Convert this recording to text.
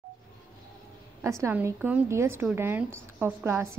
Assalamu alaikum dear students of class.